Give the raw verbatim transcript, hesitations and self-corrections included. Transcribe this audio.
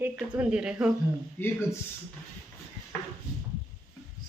एकच उंदीर आहे हो. हा, एकच.